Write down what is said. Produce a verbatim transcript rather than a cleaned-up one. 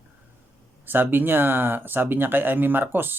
Sabi niya, sabi niya kay Imee Marcos,